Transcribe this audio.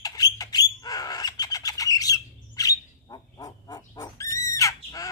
(no speech)